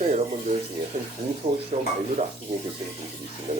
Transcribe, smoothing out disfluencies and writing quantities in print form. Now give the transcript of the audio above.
여러분들 중에서 이 공소시효 만료를 앞두고 계신 분들이 있으면.